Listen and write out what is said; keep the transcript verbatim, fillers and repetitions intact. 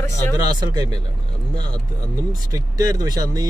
അത് റാസൽ ഖൈമയിലാണ്. അന്ന് അത് അന്നും സ്ട്രിക്റ്റ് ആയിരുന്നു. പക്ഷെ അന്ന് ഈ